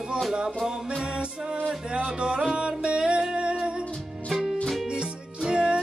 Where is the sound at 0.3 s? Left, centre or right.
Right.